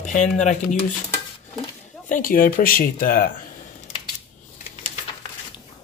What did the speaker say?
Pen that I can use? Thank you, I appreciate that.